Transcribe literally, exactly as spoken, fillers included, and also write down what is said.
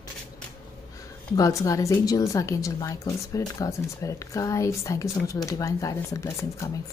God's Goddess, Angels, Archangel Michael, Spirit Gods and Spirit Guides. Thank you so much for the divine guidance and blessings coming.